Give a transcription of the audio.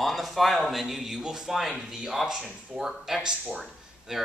On the File menu, you will find the option for Export. There